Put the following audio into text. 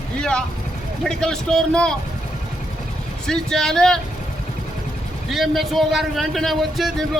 ఈ medical స్టోర్ను seize చేయాలి. DMSO గారు వెంటనే వచ్చి దీంట్లో.